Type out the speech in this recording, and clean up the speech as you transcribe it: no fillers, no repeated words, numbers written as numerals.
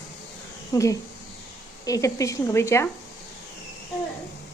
घे, याच्यात पिशील का चहा?